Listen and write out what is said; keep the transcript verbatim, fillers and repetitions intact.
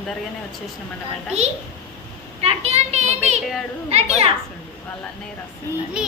తొందరగానే వచ్చేసినాం అన్నమాట. బెట్టగాడు రాస్తుండు, వాళ్ళ అన్నయ్య రాస్తుండు.